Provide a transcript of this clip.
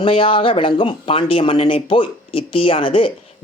உண்மையாக விளங்கும் பாண்டிய மன்னனை போய் இத்தீயானது.